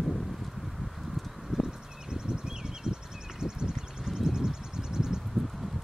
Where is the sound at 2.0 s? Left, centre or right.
Centre.